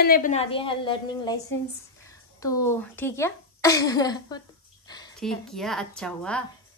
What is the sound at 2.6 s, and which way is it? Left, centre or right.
A woman's voice, centre.